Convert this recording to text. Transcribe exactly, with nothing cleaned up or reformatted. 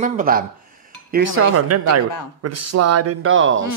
Remember them? You used to have them, didn't they? With the sliding doors.